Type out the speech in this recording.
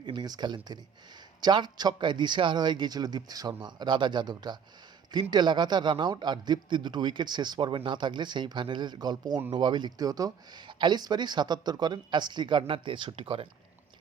Innings খেলেন তিনি। 4 ছক্কায় দিশেহারা হয়ে গিয়েছিল দীপ্তি শর্মা, রাধা যাদবরা। 3টে লাগাতার রান আউট আর দীপ্তির দুটো উইকেট শেষ পর্বে না থাকলে সেমিফাইনালের গল্প অন্যভাবে লিখতে হতো। অ্যালিস প্যারি 77 করেন, অ্যাশলি গার্ডনার 63 করেন।